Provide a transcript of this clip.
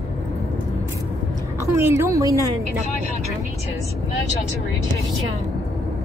Akong ilong mo na In 500 meters, merge onto Route 50. Siya.